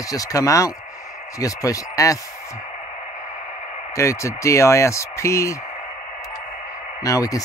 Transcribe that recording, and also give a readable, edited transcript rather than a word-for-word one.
It's just come out. So you just push F, go to DISP. Now we can